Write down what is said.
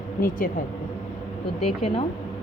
নিচে থাকবে। তো দেখে নাও।